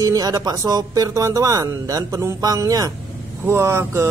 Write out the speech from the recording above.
Ini ada Pak sopir teman-teman dan penumpangnya. Wah,